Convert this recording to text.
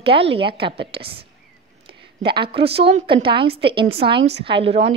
Gallia capitis. The acrosome contains the enzymes